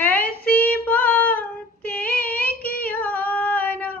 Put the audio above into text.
ऐसी बातें किया ना।